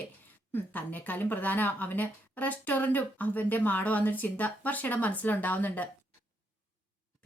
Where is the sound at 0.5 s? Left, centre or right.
Left.